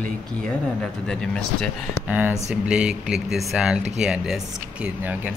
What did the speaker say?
Click here, and after that you must simply click this Alt key and S key. Now you can